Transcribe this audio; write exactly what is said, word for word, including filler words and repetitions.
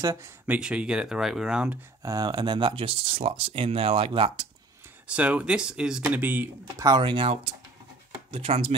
Make sure you get it the right way around, uh, and then that just slots in there like that. So this is gonna be powering out the transmitter.